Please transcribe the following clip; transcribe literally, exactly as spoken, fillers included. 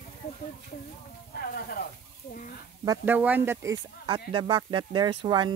Yeah. But the one that is at the back, that there's one.